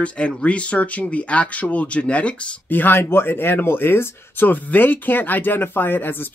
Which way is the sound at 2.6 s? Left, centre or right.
Left.